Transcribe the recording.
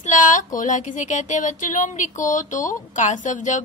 कोल्हा किसे कहते हैं बच्चों? लोमड़ी को। तो कासव जब